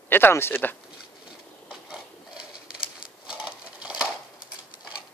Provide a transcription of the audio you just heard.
Әйҙә, Таныш, әйҙә.